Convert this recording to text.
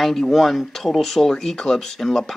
91 total solar eclipse in La